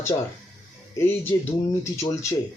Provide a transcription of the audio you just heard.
এই যে দুর্নীতি চলছে।